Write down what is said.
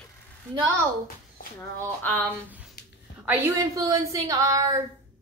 No. No. Are you influencing our